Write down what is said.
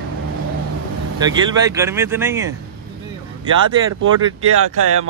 शकील भाई, गर्मी तो नहीं है? याद है एयरपोर्ट के आखा है।